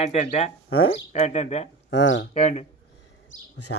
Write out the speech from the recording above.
ఏంటంటే? ఆ? ఏంటంటే? ఆ. ఏంటి?